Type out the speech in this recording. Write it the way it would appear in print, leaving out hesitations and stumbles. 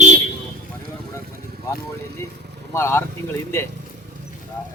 ಒಂದು ಮನವಿಯನ್ನು ಕೊಡಕ್ಕೆ ಬಂದಿದ್ದು. ಭಾನುವಳ್ಳಿಯಲ್ಲಿ ಸುಮಾರು 6 ತಿಂಗಳ ಹಿಂದೆ.